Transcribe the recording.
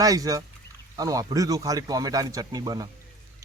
બનાવી છે અને વાપર્યું તું ખાલી ટોમેટાની ચટણી બને.